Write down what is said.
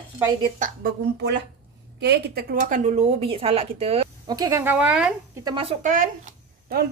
Supaya dia tak bergumpul lah. Okey, kita keluarkan dulu biji salak kita. Okey kawan-kawan, kita masukkan daun.